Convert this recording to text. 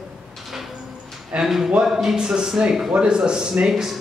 And what eats a snake? What is a snake's